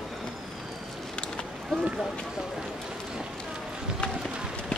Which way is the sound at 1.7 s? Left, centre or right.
Centre.